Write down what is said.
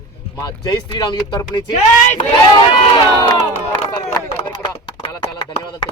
మా జై శ్రీరామ్ యూత్ తరపు నుంచి మరొకసారి కూడా మీకు అందరికీ కూడా చాలా చాలా ధన్యవాదాలు.